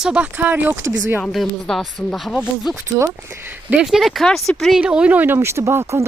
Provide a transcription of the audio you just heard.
Sabah kar yoktu biz uyandığımızda aslında. Hava bozuktu. Defne de kar spreyiyle oyun oynamıştı balkonda.